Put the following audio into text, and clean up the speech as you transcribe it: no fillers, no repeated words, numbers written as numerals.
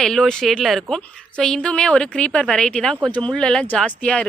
Yellow ஷேடில் இருக்கும். So இதுவுமே ஒரு க்ரீப்பர் வெரைட்டி தான். கொஞ்சம் முள்ளெல்லாம் ஜாஸ்தியாக இருக்கும்.